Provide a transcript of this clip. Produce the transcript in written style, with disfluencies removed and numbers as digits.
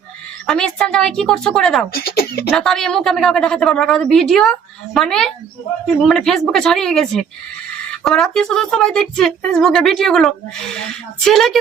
আমি এসছিলাম যে আমায় কি করছো করে দাও, না তো আমি এই মুখ আমি কাউকে দেখাতে পারবো না, কারণ ভিডিও মানে মানে ফেসবুকে ছড়িয়ে গেছে, আমার আত্মীয় স্বজন সবাই দেখছে ফেসবুকে ভিডিওগুলো। ছেলেকে।